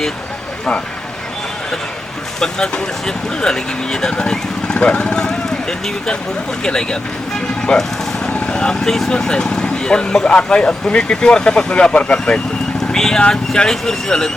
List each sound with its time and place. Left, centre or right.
2.4 s speech: centre